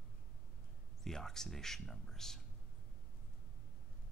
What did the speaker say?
the oxidation numbers.